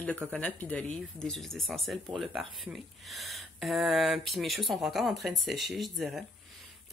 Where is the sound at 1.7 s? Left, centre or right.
Centre.